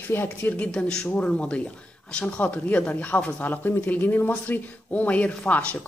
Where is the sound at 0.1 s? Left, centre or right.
Left.